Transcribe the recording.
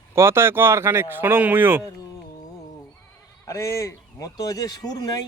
কথায় ক আর খানিক শোনং মুইও। আরে মোর তো ওই যে সুর নাই।